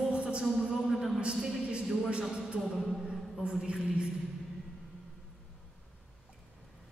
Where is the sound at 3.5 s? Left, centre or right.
Centre.